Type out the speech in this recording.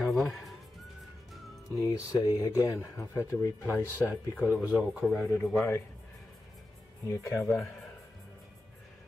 Cover. And you see, again, I've had to replace that because it was all corroded away. New cover.